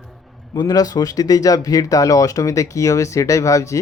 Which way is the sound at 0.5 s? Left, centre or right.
Left.